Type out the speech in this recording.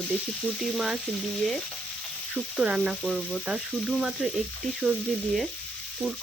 দেশি পুঁটি মাছ দিয়ে শুক্তো রান্না করব। তা শুধুমাত্র একটি সবজি দিয়ে।